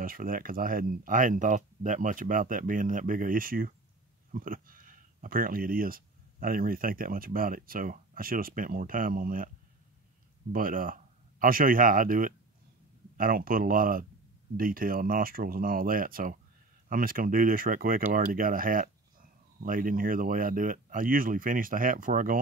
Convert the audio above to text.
For that, because I hadn't thought that much about that being that big an issue, but apparently it is. I didn't really think that much about it, so I should have spent more time on that. But I'll show you how I do it. I don't put a lot of detail, nostrils and all that, so I'm just going to do this right quick. I've already got a hat laid in here the way I do it. I usually finish the hat before I go